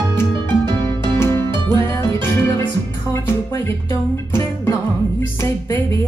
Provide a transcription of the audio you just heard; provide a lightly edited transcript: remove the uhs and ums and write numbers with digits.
Well, your true love has caught you where you don't belong. You say, baby,